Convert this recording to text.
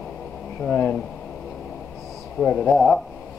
Try and spread it out.